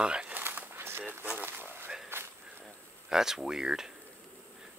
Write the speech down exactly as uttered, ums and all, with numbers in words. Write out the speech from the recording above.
Said butterfly. That's weird.